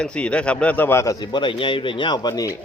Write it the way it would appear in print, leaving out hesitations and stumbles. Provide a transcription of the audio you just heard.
จังซี่นะครับเด้อ แต่ว่าก็สิบ่ได้ใหญ่ได้ยาวปานนี้